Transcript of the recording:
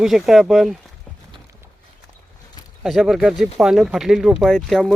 बघू शकता आपण, अशा प्रकारची पानं फाटलेली रोपं आहेत, त्यामुळे.